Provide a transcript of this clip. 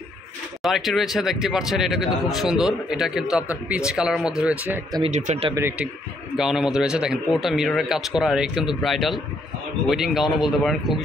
আরেকটি রয়েছে, দেখতে পাচ্ছেন, এটা কিন্তু খুব সুন্দর। এটা কিন্তু আপনার পিচ কালারের মধ্যে রয়েছে, একদমই ডিফারেন্ট টাইপের একটি গাউনের মধ্যে রয়েছে। দেখেন পুরোটা মিররের কাজ করা, আর এই কিন্তু ব্রাইডাল ওয়েডিং গাউনও বলতে পারেন, খুবই।